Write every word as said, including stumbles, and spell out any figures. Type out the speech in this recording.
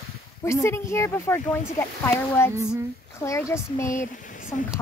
We're sitting here before going to get firewood. Mm-hmm. Claire just made some coffee.